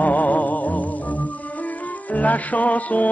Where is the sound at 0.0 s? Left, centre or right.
Left.